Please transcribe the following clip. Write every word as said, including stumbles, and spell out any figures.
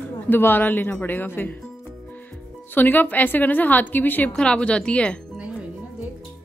दोबारा लेना पड़ेगा फिर। सोनिका, ऐसे करने से हाथ की भी शेप खराब हो जाती है। नहीं होगी ना, देख।